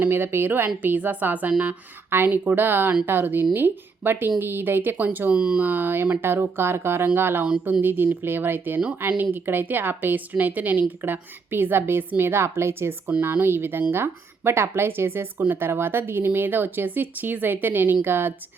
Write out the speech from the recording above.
మీద పేరు. And pizza sauce అన్న ఆయన కూడా అంటారు దీన్ని. బట్ ఇంక ఇదైతే కొంచెం ఏమంటారు కారకారంగా అలా ఉంటుంది దీని ఫ్లేవర్ అయితేను. అండ్ ఇంక ఇక్కడైతే ఆ పేస్ట్ని అయితే నేను ఇంక ఇక్కడ పిజ్జా బేస్ మీద అప్లై చేసుకున్నాను ఈ విధంగా. బట్ అప్లై చేసేసుకున్న తర్వాత దీని మీద వచ్చేసి చీజ్ అయితే నేను ఇంకా.